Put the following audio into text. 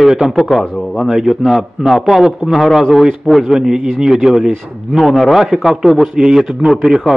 Я ее там показывал. Она идет на опалубку многоразового использования. Из нее делались дно на рафик автобус, и это дно